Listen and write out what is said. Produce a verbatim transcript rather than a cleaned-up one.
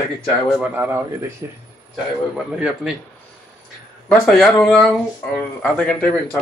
कि चाय वाय बना रहा हूँ, ये देखिए चाय वाय बन रही है अपनी। बस तैयार हो रहा हूँ और आधे घंटे में इंशाल्लाह।